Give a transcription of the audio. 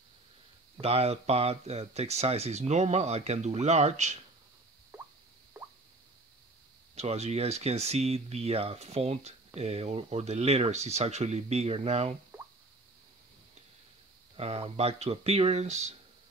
Dialpad text size is normal. I can do large. So as you guys can see, the font or the letters is actually bigger now. Back to appearance.